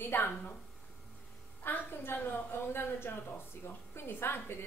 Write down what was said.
Di danno, anche un danno genotossico, quindi fa anche dei